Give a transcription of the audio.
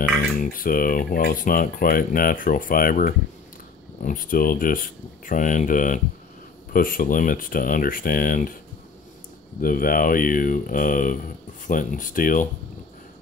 And so while it's not quite natural fiber, I'm still just trying to push the limits to understand the value of flint and steel.